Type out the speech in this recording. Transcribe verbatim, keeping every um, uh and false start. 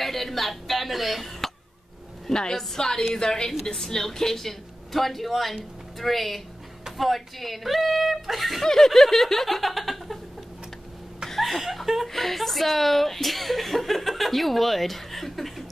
Murdered my family. Nice. The bodies are in this location. twenty-one, three, fourteen. Bleep. So, you would.